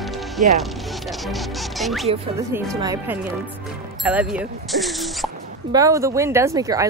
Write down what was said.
Yeah. So, thank you for listening to my opinions. I love you. Bro, the wind does make your eyes